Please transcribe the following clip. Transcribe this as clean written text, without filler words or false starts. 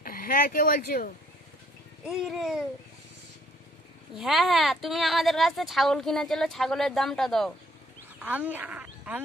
হ্যাঁ, কে বলছো? এই রে, হ্যাঁ হ্যাঁ, তুমি আমাদের কাছ থেকে ছাগল কিনেছিল, ছাগলের দামটা দাও। আমি।